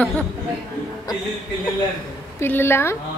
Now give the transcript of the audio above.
పిల్లులా?